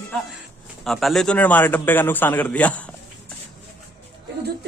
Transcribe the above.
हाँ, पहले तो उन्होंने हमारे डब्बे का नुकसान कर दिया।